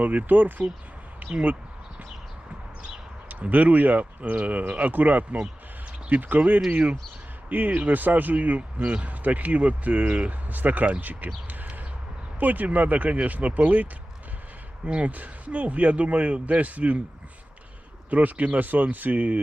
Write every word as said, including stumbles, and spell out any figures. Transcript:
Торфу. От. Беру я е, акуратно підковирюю і висаджую е, такі от е, стаканчики. Потім треба, звісно, полити. От. Ну, я думаю, десь він трошки на сонці.